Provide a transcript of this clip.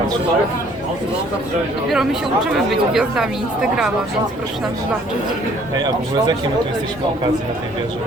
Dopiero my się uczymy być gwiazdami Instagrama, więc proszę nam wybaczyć. Ej, a w ogóle z jakiej my tu jesteśmy okazji na tej wieży?